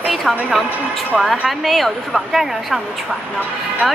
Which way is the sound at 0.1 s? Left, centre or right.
Centre.